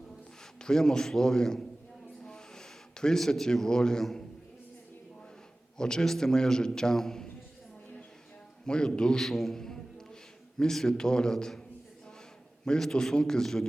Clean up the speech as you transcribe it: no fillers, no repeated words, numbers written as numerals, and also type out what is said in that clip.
Твоєму Слові, Твоїй святій волі. Очисти моє життя, мою душу, мій світогляд, мої стосунки з людьми.